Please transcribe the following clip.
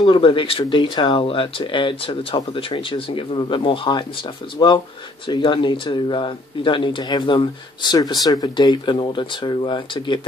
A little bit of extra detail to add to the top of the trenches and give them a bit more height and stuff as well. So you don't need to have them super, super deep in order to get